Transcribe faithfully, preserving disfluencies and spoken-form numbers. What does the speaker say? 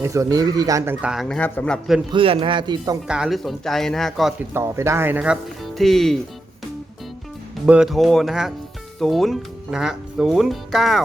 ในส่วนนี้วิธีการต่างๆนะครับสำหรับเพื่อนๆนะฮะที่ต้องการหรือสนใจนะฮะก็ติดต่อไปได้นะครับ ที่ เบอร์โทรนะฮะศูนย์นะฮะศูนย์ เก้า